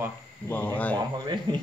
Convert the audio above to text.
บ่ อ้าย หอมคักเลย